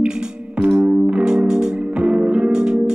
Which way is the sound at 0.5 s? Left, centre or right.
Right.